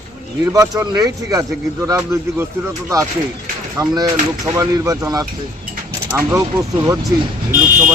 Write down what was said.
নির্বাচন নেই ঠিক আছে, কিন্তু রাজনৈতিক অস্থিরতা তো আছেই। সামনে লোকসভা নির্বাচন আসছে, আমরাও প্রস্তুত হচ্ছি এই লোকসভা।